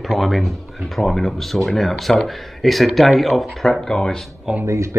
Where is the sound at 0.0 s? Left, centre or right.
Centre.